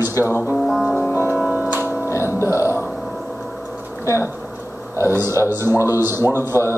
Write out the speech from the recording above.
Ago, and yeah, I was in one of those, one of